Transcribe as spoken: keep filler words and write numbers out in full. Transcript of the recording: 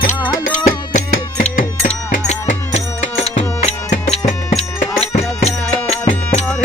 ভালোবেসে যাইও। আকাশ দেওয়ার।